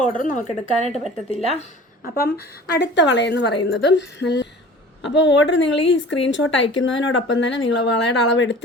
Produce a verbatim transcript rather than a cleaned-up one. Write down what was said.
Order നമുക്ക് എടുക്കാനായിട്ട് പറ്റത്തില്ല. അപ്പം അടുത്ത വളയെന്ന് പറയുന്നത് നല്ല, അപ്പോൾ ഓർഡർ നിങ്ങൾ ഈ സ്ക്രീൻഷോട്ട് അയക്കുന്നതിനോടൊപ്പം തന്നെ നിങ്ങൾ വളയുടെ അളവെടുത്ത്.